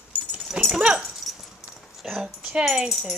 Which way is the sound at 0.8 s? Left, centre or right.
Centre.